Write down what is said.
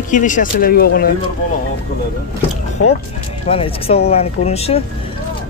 Kelishasizlar yo'g'ini. Temir balon orqalari. Xo'p, mana ichki salonlarning ko'rinishi.